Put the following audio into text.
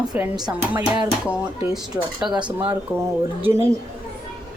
Friends, செம்மையாக இருக்கும். Taste அட்டகாசமாக இருக்கும். ஒரிஜினல்.